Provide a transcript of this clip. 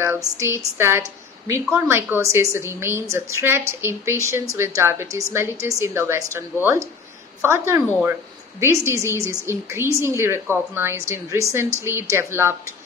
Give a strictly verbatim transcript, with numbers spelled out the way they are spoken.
States that mucormycosis remains a threat in patients with diabetes mellitus in the Western world. Furthermore, this disease is increasingly recognized in recently developed